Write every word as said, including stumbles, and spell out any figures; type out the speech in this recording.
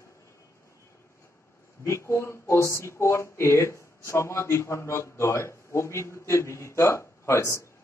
B কোণ ও C কোণ এর সমদ্বিখণ্ডক দ্বয় ও বিন্দুতে মিলিত হয়েছে।